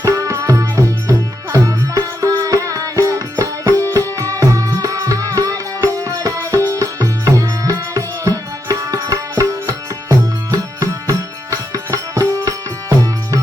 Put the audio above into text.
ખમ્મા મારા નંદજીના લાલ, મોરલી ક્યારે વગાડી?